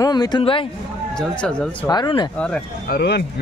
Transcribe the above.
હું મિથુનભાઈ? જલસો જલસો. સારું ને? અરે અરુણ.